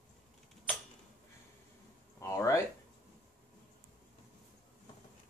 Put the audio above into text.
All right.